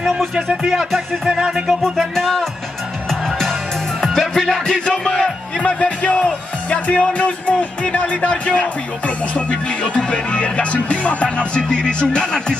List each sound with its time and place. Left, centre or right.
0.7 s music: centre
1.8 s music: centre
5.6 s speech: left